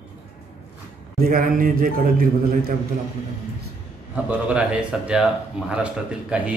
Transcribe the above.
अधिकाऱ्यांनी जे कडक निर्बंध लावले त्याबद्दल आपण काय म्हणाल? हा, बरोबर आहे. सध्या महाराष्ट्रातील काही